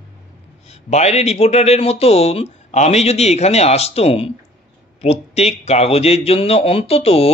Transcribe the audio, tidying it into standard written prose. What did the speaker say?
বাইরে রিপোর্টারের মতন আমি যদি এখানে আসতুম, প্রত্যেক কাগজের জন্য অন্তত